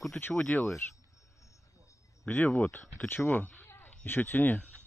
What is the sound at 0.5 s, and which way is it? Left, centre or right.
Speech, left.